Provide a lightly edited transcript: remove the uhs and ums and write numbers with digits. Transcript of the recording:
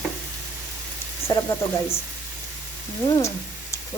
Sarap na to, guys.